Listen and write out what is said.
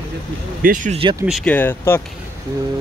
570ке. Так.